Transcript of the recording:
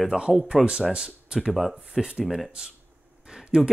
The whole process took about 50 minutes. You'll get